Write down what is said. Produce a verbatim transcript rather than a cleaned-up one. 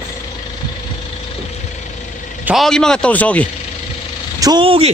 저기만 갔다 오세요, 저기. 저기.